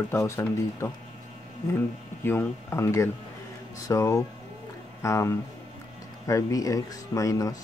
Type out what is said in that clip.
4,000 dito and yung angle. So, RBX minus.